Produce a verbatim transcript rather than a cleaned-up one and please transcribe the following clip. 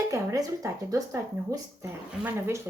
Таке в результаті достатньо густе. У мене вийшло.